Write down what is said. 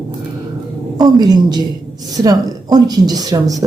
11. Sıra, 12. Sıramızda.